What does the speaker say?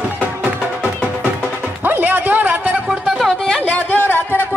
ओ ल्या देवरा तेरा कुर्ता धो दिया, ल्या देवरा तेरा।